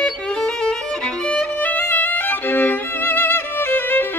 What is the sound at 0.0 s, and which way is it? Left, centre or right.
Violin, centre.